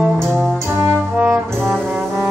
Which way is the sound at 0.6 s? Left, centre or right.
Right.